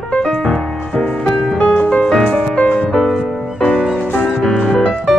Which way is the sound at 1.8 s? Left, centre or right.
Left.